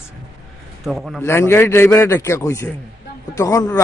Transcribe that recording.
তখন আমরা লাইন গাড়ি ড্রাইভারে ডাকিয়া কইছে তখন।